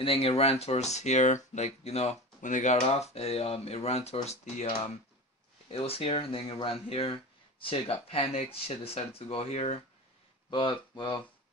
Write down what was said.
And then it ran towards here, like, you know, when it got off, it ran towards the, it was here, and then it ran here. Shit got panicked, shit decided to go here. But, well,